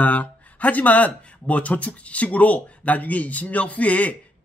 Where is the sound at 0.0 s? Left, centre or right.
Left.